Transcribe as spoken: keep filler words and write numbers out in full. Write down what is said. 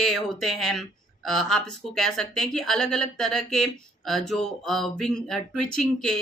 होते हैं, आप इसको कह सकते हैं कि अलग अलग तरह के जो विंग ट्विचिंग के।